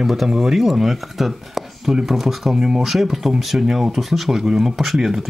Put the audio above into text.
Об этом говорила, но я как-то то ли пропускал мимо ушей, потом сегодня вот услышал и говорю, ну пошли, я